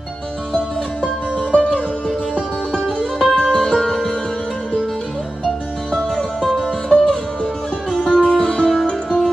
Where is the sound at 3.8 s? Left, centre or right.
Centre.